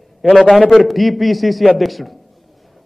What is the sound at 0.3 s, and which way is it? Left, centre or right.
A man's voice, centre.